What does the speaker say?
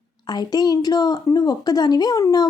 అయితే ఇంట్లో నువ్వు ఒక్కదానివే ఉన్నావు.